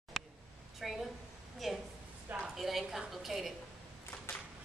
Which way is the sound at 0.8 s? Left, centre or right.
Centre.